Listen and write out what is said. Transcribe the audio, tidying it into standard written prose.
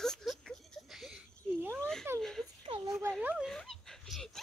Iya, kalau ini.